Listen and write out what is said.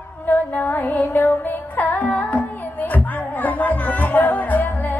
หนูหน่อยหนูไม่เคยไม่เคยรู้เรื่องเล